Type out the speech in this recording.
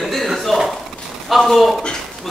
연대를 해서 앞으로.